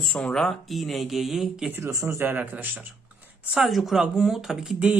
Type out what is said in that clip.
Sonra ing'yi getiriyorsunuz değerli arkadaşlar. Sadece kural bu mu? Tabii ki değil.